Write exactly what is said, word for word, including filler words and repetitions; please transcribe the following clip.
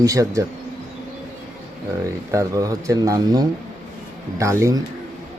সাজ্জাদ, ওই তারপর হচ্ছে নান্নু, ডালিম।